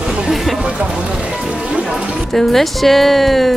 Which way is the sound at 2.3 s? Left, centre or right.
Centre.